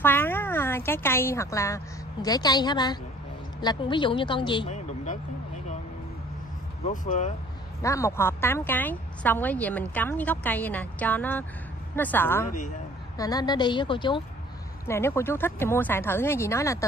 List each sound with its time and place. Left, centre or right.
0.0 s a woman's voice: centre; by 5.2 s left
6.9 s speech: left
7.8 s a woman's voice: centre